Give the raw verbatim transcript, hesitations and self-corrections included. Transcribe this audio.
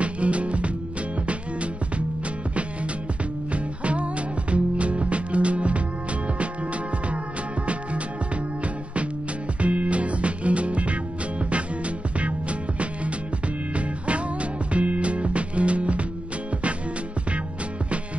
(no speech)